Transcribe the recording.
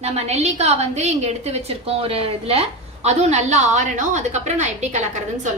நம்ம நெல்லிக்காய் வந்து இங்க எடுத்து வச்சிருக்கோம் ஒரு இதுல, அதுவும் நல்லா ஆறணும். அதுக்கப்புறம் நான் எப்படி கலக்கிறதுன்னு சொல்றேன்.